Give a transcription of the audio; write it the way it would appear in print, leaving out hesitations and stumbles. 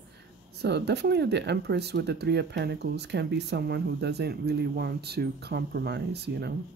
So definitely the Empress with the Three of Pentacles can be someone who doesn't really want to compromise, you know.